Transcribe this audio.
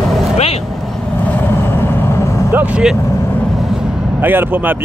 Bam! Duck shit. I got to put my